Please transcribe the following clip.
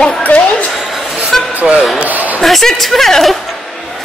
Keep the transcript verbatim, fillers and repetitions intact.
Oh God! Twelve. I said twelve.